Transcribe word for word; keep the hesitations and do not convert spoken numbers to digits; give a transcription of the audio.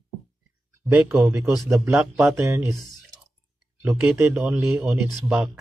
Beko because the black pattern is located only on its back.